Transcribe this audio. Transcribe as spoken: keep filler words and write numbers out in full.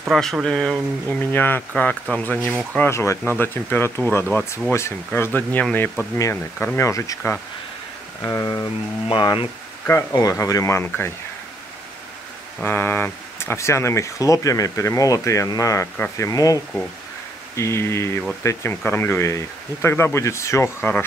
Спрашивали у меня, как там за ним ухаживать. Надо температура двадцать восемь, каждодневные подмены, кормежечка, э, манка, ой, говорю манкой, э, овсяными хлопьями, перемолотые на кофемолку. И вот этим кормлю я их. И тогда будет все хорошо.